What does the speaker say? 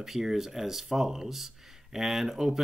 Appears as follows, and open.